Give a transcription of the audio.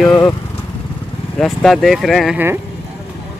जो रास्ता देख रहे हैं।